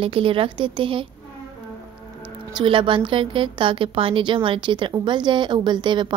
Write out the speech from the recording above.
के लिए रख देते हैं चूल्हा बंद कर कर, ताकि पानी जो हमारे अच्छी तरह उबल जाए। उबलते हुए।